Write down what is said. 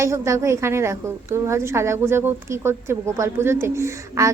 যাই হোক, দেখো এখানে দেখো, তো ভাবছো সাজা গুজা কী করছে গোপাল পুজোতে।